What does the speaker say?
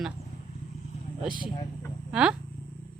ना अशी. हां.